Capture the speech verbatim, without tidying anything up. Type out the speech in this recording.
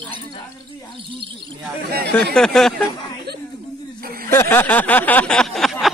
அடி வாங்குறது என் சூத்து. குந்திரி.